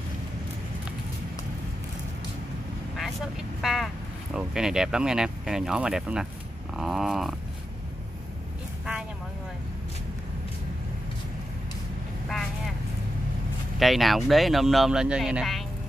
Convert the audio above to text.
Mã số X3. Ồ, cái này đẹp lắm nha anh em, cái này nhỏ mà đẹp lắm nè. Đó. X3 nha mọi người. X3 nha. Cây nào cũng đế nôm nôm lên cho nha anh em.